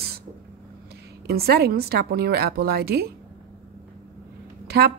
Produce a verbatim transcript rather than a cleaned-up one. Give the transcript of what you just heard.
In settings, tap on your Apple I D. Tap